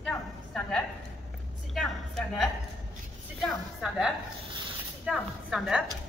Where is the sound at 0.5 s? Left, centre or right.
Centre.